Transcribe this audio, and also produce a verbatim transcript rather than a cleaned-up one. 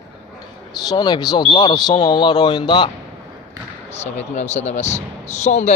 Son epizodlar, son anlar oyunda. Səhv etmirəmsə deməz. Son.